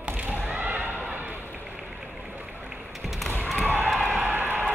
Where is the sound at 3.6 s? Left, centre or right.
Right.